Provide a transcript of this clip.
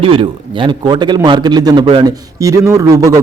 വരൂ. ഞാൻ കോട്ടക്കൽ മാർക്കറ്റിൽ ചെന്നപ്പോഴാണ് 200 രൂപ.